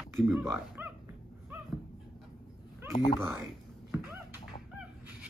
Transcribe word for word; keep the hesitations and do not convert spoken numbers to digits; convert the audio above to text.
Give me a bite. Give me a bite.